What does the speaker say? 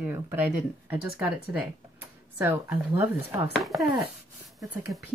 But I didn't. I just got it today. So I love this box. Look at that. It's like a